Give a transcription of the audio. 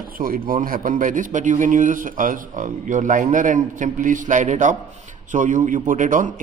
So it won't happen by this, but you can use your liner and simply slide it up. So you put it on.